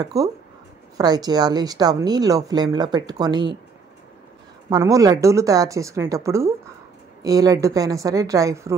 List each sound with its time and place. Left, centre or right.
0.0 s speech: centre
4.6 s speech: centre